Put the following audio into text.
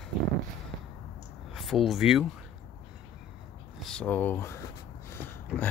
Full view. So I